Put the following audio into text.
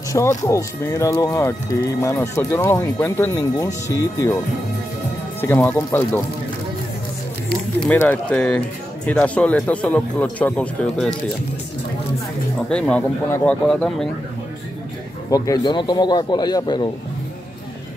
Chuckles, míralos aquí, mano. Eso yo no los encuentro en ningún sitio. Así que me voy a comprar dos. Mira, girasol, estos son los Chuckles que yo te decía. Ok, me voy a comprar una Coca-Cola también. Porque yo no tomo Coca-Cola ya, pero.